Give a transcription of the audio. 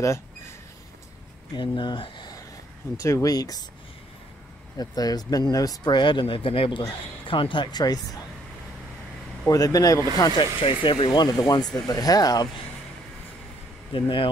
In 2 weeks, if there's been no spread and they've been able to contact trace, or they've been able to contact trace every one of the ones that they have, then